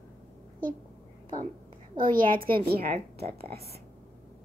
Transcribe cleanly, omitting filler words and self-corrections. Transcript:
A bump. Oh yeah, it's gonna be hard to put this.